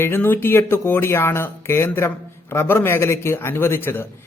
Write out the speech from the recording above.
708 കോടിയാണ് കേന്ദ്രം റബ്ബർ മേഖലയ്ക്ക് അനുവദിച്ചത്.